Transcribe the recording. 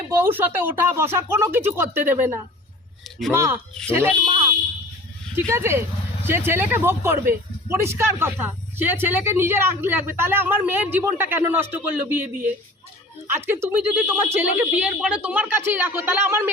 বউর সাথে ওঠা বসা কোনো কিছু করতে দেবে না। মা, ছেলের মা, ঠিক আছে, সে ছেলেকে ভোগ করবে, পরিষ্কার কথা। সে ছেলেকে নিজের আগলে রাখবে। তাহলে আমার মেয়ের জীবনটা কেন নষ্ট করলো বিয়ে দিয়ে? আজকে তুমি যদি তোমার ছেলেকে বিয়ের পরে তোমার কাছেই রাখো, তাহলে আমার মেয়ে।